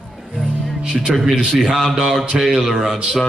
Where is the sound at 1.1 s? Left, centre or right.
Centre.